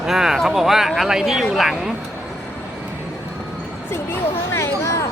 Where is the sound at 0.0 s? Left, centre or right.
Centre.